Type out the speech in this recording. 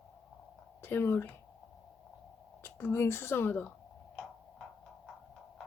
대머리. 무빙 수상하다.